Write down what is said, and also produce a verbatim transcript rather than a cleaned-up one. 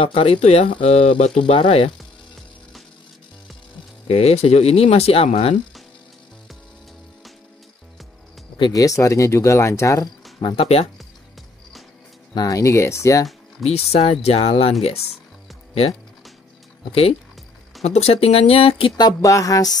Bakar itu ya, e, batu bara ya. Oke, sejauh ini masih aman. Oke guys, larinya juga lancar, mantap ya. Nah ini guys ya, bisa jalan guys ya. Oke, untuk settingannya kita bahas.